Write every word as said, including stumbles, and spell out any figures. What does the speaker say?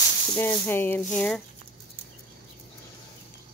Sudan hay in here.